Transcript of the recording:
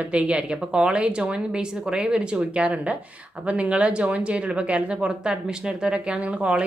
ത്തേക്കായിരിക്കും. അപ്പോൾ college join base ചെയ്ത് കുറേ പേര് ചോദിക്കാറുണ്ട്. അപ്പോൾ നിങ്ങൾ ജോയിൻ ചെയ്തിട്ടുള്ളൂ, ഇപ്പോൾ കേരളത്തിന് പുറത്ത് അഡ്മിഷൻ എടുത്തവരൊക്കെയാണ് നിങ്ങൾ കോളേജ്.